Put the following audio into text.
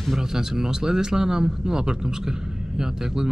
Brauciens ir noslēdzies lēnām. Nu, labi, protams, ka jātiek.